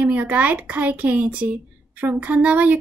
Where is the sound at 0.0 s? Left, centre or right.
Right.